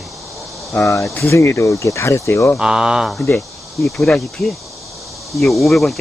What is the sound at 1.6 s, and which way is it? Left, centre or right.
Speech, left.